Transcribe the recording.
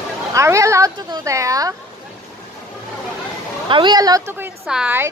Are we allowed to go there? Are we allowed to go inside?